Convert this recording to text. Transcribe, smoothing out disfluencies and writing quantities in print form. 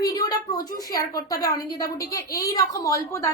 ভিডিওটা প্রচুর শেয়ার করতে হবে অনিন্দিতা বুটিকে। এই রকম অল্প দামে।